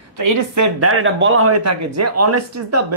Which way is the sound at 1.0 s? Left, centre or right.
Right.